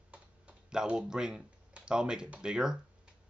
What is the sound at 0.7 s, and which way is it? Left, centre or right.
Speech, centre.